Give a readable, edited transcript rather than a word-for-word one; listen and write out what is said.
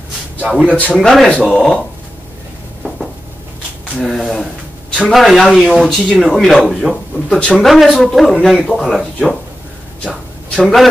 자, 우리가 천간에서 천간의 양이요, 지지는 음이라고 그러죠. 또 천간에서 또 음양이 또 갈라지죠. 자, 천간에.